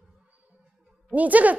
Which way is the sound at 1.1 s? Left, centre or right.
Right.